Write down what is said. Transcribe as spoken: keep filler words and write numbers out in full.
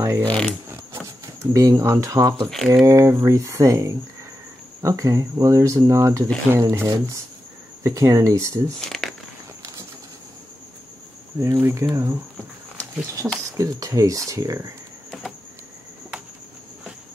Um, being on top of everything. Okay, well, there's a nod to the cannon heads, the Canonistas. There we go. Let's just get a taste here.